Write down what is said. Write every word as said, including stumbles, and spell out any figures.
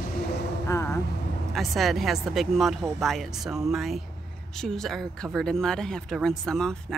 Uh, I said has the big mud hole by it, so my shoes are covered in mud. I have to rinse them off now.